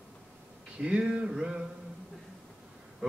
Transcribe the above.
Kira.